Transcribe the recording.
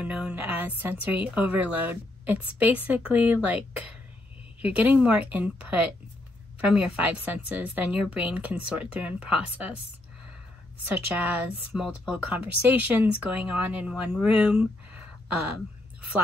Known as sensory overload. It's basically like you're getting more input from your five senses than your brain can sort through and process, such as multiple conversations going on in one room,